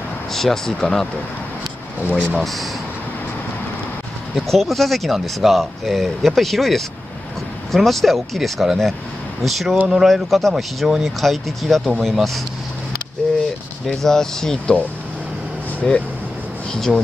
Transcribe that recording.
しやすいかなと思います。で、後部座席なんですが、やっぱり広いです。車自体は大きいですからね、後ろを乗られる方も非常に快適だと思います。で、レザーシートで非常に。